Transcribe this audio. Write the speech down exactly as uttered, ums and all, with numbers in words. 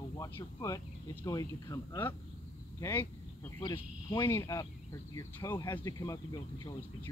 Watch your foot. It's going to come up, okay? Her foot is pointing up. Her, your toe has to come up to be able to control this, but you're